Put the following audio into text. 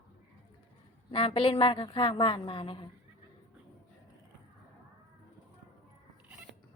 นางไปเล่นบ้านข้างๆบ้านมานะคะ